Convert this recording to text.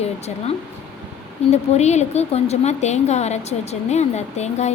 வச்சிடலாம். இந்த பொரியலுக்கு கொஞ்சமாக தேங்காய் அரைச்சி வச்சுருந்தேன். அந்த தேங்காய்.